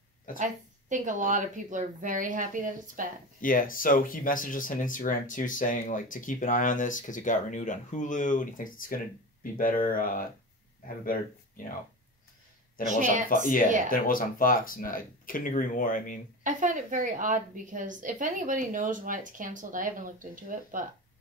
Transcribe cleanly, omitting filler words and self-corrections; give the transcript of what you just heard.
I think a lot of people are very happy that it's back. Yeah, so he messaged us on Instagram too, saying like to keep an eye on this because it got renewed on Hulu, and he thinks it's gonna be better, have a better, you know, than it was on Fox. Yeah, than it was on Fox, and I couldn't agree more. I mean, I find it very odd because if anybody knows why it's canceled, I haven't looked into it, but